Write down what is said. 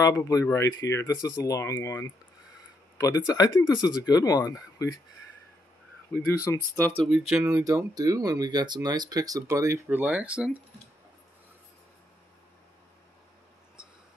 Probably right here. This is a long one, but I think this is a good one. We do some stuff that we generally don't do, and we got some nice pics of Buddy relaxing.